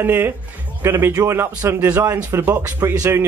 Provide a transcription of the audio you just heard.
Here, going to be drawing up some designs for the box pretty soon.